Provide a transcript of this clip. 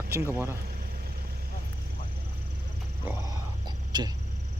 각진 거 봐라. 와, 국제.